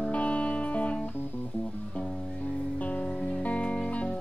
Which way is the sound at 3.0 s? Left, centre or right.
Left.